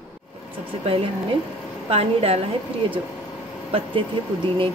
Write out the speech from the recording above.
सबसे पहले हमने पानी डाला है, फिर ये जो पत्ते थे पुदीने।